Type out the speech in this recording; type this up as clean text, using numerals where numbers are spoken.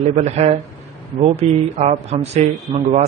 Available है, वो भी आप हमसे मंगवा।